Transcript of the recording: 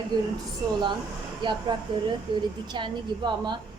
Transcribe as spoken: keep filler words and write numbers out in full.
Görüntüsü olan yaprakları böyle dikenli gibi ama.